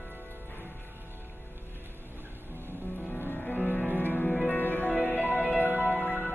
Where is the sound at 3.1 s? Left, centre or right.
Left.